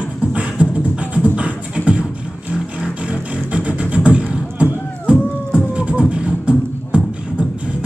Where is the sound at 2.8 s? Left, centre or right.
Centre.